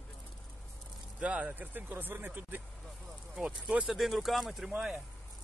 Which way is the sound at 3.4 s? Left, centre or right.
Centre.